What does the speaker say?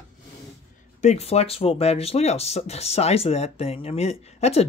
Big FlexVolt batteries. Look how the size of that thing. I mean, that's a